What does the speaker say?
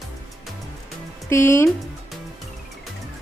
3.